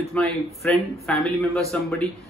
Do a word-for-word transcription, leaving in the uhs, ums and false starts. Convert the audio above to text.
With my friend, family member, somebody.